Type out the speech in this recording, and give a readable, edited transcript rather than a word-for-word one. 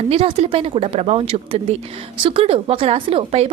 అన్ని రాశులపైన కూడా ప్రభావం చూపుతుంది. శుక్రుడు ఒక రాశిలో పై